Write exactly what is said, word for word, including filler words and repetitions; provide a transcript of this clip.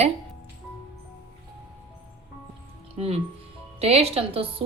ಹ್ಞೂ ಟೇಸ್ಟ್ ಅಂತೂ.